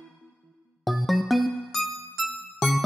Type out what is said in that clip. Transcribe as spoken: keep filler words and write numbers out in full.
(no speech)